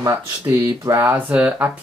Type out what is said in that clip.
Match the browser.